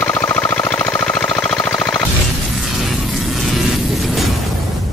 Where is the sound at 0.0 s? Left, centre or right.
Centre.